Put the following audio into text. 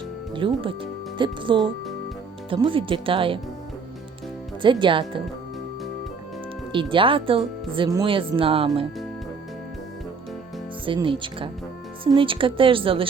Любить тепло, тому відлітає. Це дятел. І дятел зимує з нами. Синичка. Синичка теж залишається.